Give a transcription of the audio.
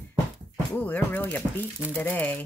Ooh, they're really a beating today.